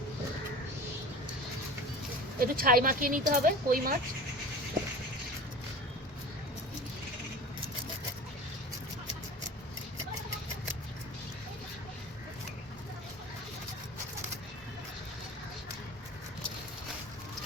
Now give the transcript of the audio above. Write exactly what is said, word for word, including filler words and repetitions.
একটু ছাই মাখিয়ে নিতে হবে কই মাছ।